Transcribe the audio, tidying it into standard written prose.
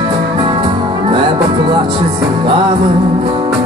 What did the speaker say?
Небо плаче зірками.